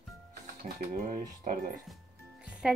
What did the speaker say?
62, Stardust.